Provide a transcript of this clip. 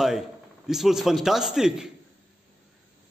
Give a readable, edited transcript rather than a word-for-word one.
This was fantastic.